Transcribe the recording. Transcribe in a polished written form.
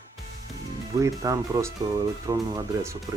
Ви там просто електронну адресу.